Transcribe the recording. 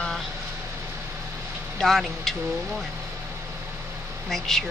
Dotting tool and make sure.